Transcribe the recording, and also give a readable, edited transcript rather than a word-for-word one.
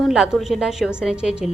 लातूर जिल्हा शिवसेनेचे जिल्हा.